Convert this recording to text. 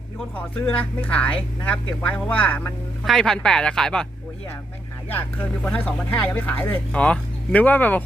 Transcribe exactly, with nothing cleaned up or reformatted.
มีคนขอซื้อนะ ไม่ขายนะครับ เก็บไว้เพราะว่ามัน ให้พันแปดจะขายป่ะ โอ้ยเหี้ยแม่งหายากเคยมีคนให้สองพันห้ายังไม่ขายเลย อ๋อ นึกว่าแบบ